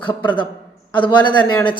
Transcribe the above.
സുഖപ്രദം. അതുപോലെ തന്നെയാണ്.